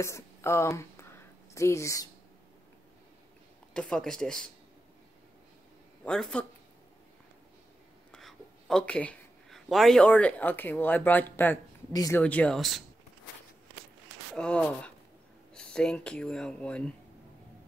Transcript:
These. The fuck is this? Why the fuck? Okay. Why are you ordering? Okay, well, I brought back these little gels. Oh, thank you, young one.